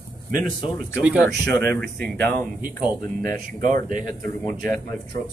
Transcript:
Minnesota's governor shut everything down. He called in the National Guard. They had 31 jackknife trucks.